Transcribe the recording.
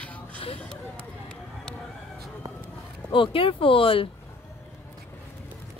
Oh, careful.